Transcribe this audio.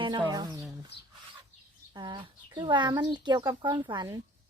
น้องแอล คือว่ามันเกี่ยวกับความฝัน